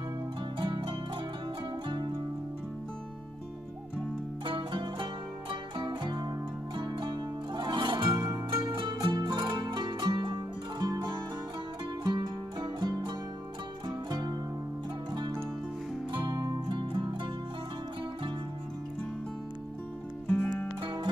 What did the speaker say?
(no speech)